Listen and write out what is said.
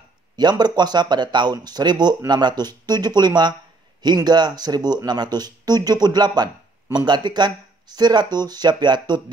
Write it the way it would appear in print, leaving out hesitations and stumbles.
yang berkuasa pada tahun 1675 hingga 1678 menggantikan Sri Ratu Syafiatud.